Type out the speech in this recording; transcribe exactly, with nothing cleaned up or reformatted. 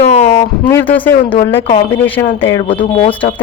ನೀರು ದೋಸೆ ಒಂದು ಒಳ್ಳೆ ಕಾಂಬಿನೇಷನ್ ಅಂತ ಹೇಳ್ಬೋದು. Most of the.